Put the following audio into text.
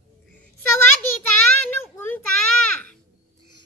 สวัสดีจ้า น้องอุ๋มจ้า